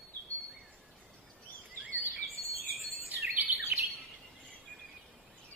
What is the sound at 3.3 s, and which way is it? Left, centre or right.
Bird, right.